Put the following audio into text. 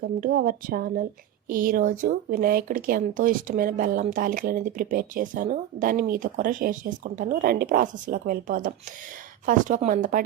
Welcome to our channel. ఈరోజు వినాయకుడికి ఎంతో ఇష్టమైన బెల్లం తాలికలు అనేది ప్రిపేర్ చేశాను. దాన్ని మీతో కూడా షేర్ చేసుకుంటాను. రండి, ప్రాసెస్లోకి వెళ్ళిపోదాం. ఫస్ట్ ఒక మందపాటి